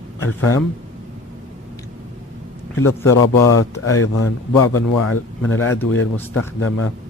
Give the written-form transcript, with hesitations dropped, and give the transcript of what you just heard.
الفم، الاضطرابات أيضا، بعض أنواع من الأدوية المستخدمة.